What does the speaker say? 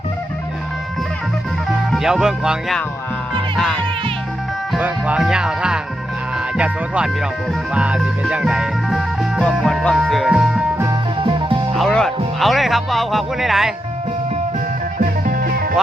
เดี๋ยวเบิ่งกลองยาว ทาง เบิ่งกลองยาวทาง ยโสธรพี่น้องผมว่าสิเป็นจั่งใด ความม่วนความซื่น เอาเลย เอาเลยครับ เอา ขอบคุณหลายๆ